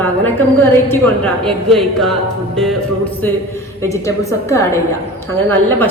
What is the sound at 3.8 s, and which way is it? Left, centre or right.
A woman's voice, centre.